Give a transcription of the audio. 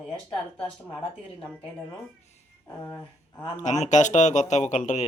ಎಷ್ಟು ಆಗುತ್ತೆ ಅಷ್ಟು ಮಾಡತ್ತೀವಿ ರೀ ನಮ್ಮ ಕೈಲೂ. ನಮ್ಮ ಕಷ್ಟ ಗೊತ್ತಾಗ್ಬೇಕಲ್ರಿ.